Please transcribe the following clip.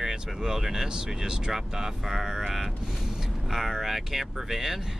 Experience with Wilderness. We just dropped off our camper van.